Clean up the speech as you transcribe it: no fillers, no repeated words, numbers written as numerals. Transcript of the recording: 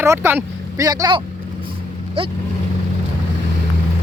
รถก่อน เปียกแล้ว เอ้ย